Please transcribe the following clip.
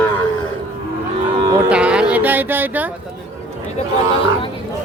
ওটা। আর এটা এটা এটা?